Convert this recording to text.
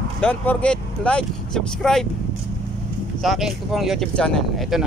Don't forget, like, subscribe sa akin ko pong YouTube channel. Ito na.